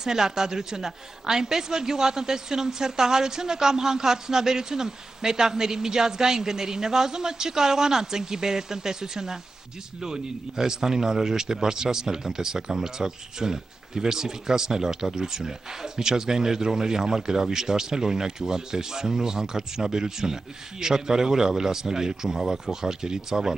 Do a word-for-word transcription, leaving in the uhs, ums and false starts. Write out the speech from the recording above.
Արտադրությունը, այնպես որ գյուղատնտեսությունում ցրտահարությունը կամ հանքարդյունաբերությունում մետաղների միջազգային գների նվազումը չկարողանան ծնկի բերել տնտեսությունը։ Հայաստանին անհրաժեշտ է բարձրացնել տնտեսական մրցակցությունը, դիվերսիֆիկացնել արտադրությունը, միջազգային ներդրողների համար գրավիչ դարձնել, օրինակ, գյուղատնտեսությունն ու հանքարդյունաբերությունը։ Շատ կարևոր է ավելացնել երկրում հավաքվող հարկերի ծավալը։